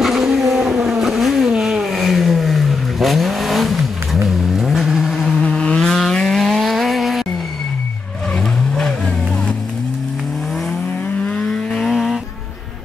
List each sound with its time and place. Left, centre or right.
0.0 s vehicle: centre
5.4 s vehicle: left
5.9 s vehicle: centre
11.2 s a sound: centre
11.8 s vehicle: centre